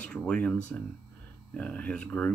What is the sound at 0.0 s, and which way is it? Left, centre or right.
Speech, centre.